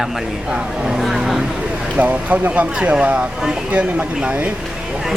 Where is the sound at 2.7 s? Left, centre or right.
Centre.